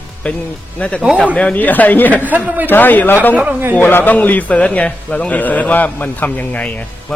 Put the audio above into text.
เป็นน่าจะกำกับแนวนี้อะไรเงี้ย ท่านต้องไปดู ใช่เราต้อง ทำไง กลัวเราต้อง research ไงเราต้อง research ว่ามันทำยังไงไงว่า